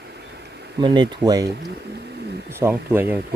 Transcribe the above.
มันได้ถ้วยสองถ้วย